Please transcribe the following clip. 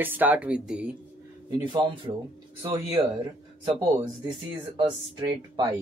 Let's start with the uniform flow. So here, suppose this is a straight pipe.